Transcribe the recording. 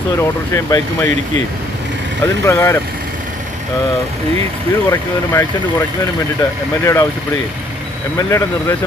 ഒരു ഓട്ടോറിക്ഷയും ബൈക്കുമായി ഇടിക്കുകയും അതിന് പ്രകാരം ഈ സ്പീഡ് കുറയ്ക്കുന്നതിനും ആക്സിഡൻറ്റ് കുറയ്ക്കുന്നതിനും വേണ്ടിയിട്ട് MLAയോട് ആവശ്യപ്പെടുകയും MLAയുടെ നിർദ്ദേശ.